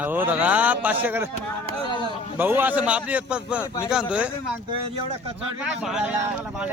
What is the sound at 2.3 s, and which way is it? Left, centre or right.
A man's voice, centre.